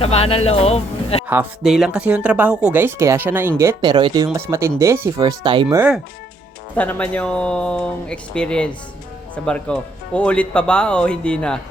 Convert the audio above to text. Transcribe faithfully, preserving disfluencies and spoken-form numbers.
Sama ng loob. Half day lang kasi yung trabaho ko guys, kaya siya nainggit, pero ito yung mas matindi, si first timer. Ito naman yung experience sa barko. Uulit pa ba o hindi na?